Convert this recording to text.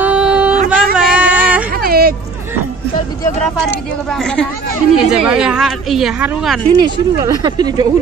Bye bye. Videographer, videographer. Sini jeba iye harugan. Sini suru gala.